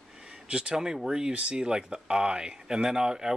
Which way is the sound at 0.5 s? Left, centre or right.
Right.